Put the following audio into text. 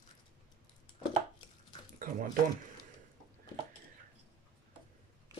Come undone.